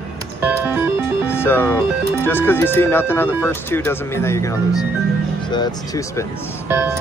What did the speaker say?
So just because you see nothing on the first two doesn't mean that you're gonna lose. So that's two spins.